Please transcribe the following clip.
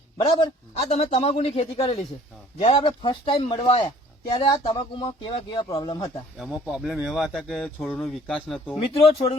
બરાબર. આ તમે તમાકુની ખેતી કરેલી છે. હા. જ્યારે આપણે ફર્સ્ટ ટાઈમ મળવા આવ્યા ત્યારે આ તમાકુમાં કેવા કેવા પ્રોબ્લેમ હતા? એમાં પ્રોબ્લેમ એવા હતા કે છોડનો વિકાસ નતો. મિત્રો, છોડ.